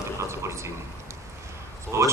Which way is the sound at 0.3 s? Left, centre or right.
Right.